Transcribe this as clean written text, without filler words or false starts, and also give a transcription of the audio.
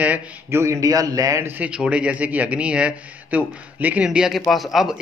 हैं जो India land से छोड़े, जैसे कि अग्नि है। तो लेकिन इंडिया के पास अब।